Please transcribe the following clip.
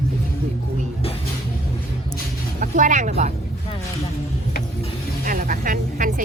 กุยกุย บักทั่วด่างแล้วบ่ ล้างแล้วจ้ะ อ่ะ แล้วก็หั่น หั่นใส่